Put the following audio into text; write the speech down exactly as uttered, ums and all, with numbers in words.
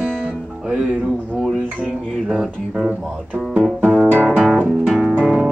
I look for the singular diplomat.